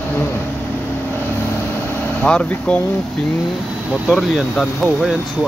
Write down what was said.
RV kawng ping motor lian dan ho hei an chhuah.